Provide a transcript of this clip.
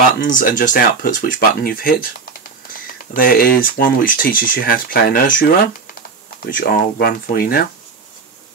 Buttons and just outputs which button you've hit. There is one which teaches you how to play a nursery rhyme, which I'll run for you now.